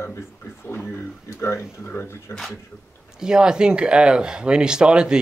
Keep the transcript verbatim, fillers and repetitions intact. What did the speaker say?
Before you, you go into the Rugby Championship? Yeah, I think uh, when we started the